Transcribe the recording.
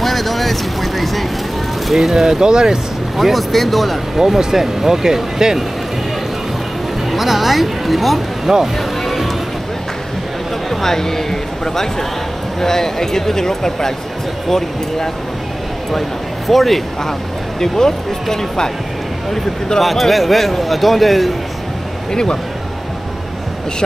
$9.56. In dólares? Almost $10. Almost 10. Okay, 10. You want a lime? Limón? No. I talked to my supervisor. I give you the local price. It's 40 the last one right now. 40? Uh-huh. The worth is 25. Only $15. But where, ¿dónde? Anywhere.